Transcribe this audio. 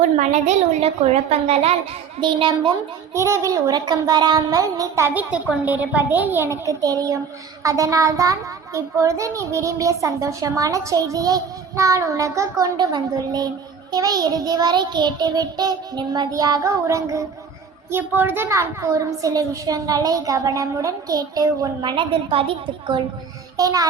உன் மனதில் உள்ள குழப்பங்களால் தினமும் இரவில் உறக்கம் வராமல் நீ தவித்துக் கொண்டிருப்பதே எனக்கு தெரியும். அதனால்தான் இப்பொழுது நீ விரும்பிய சந்தோஷமான செய்தியை நான் உனக்கு கொண்டு வந்துள்ளேன். இவை இறுதி வரை கேட்டுவிட்டு நிம்மதியாக உறங்கு. இப்பொழுது நான் கூறும் சில விஷயங்களை கவனமுடன் கேட்டு உன் மனதில் பதித்துக்கொள். என்.